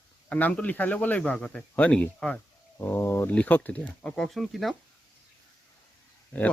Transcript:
নামটো লিখাই ল'ব লাগিব আগতে। হয় নেকি? হয়। অঁ, লিখক তেতিয়া। অঁ, কওকচোন কি নাম?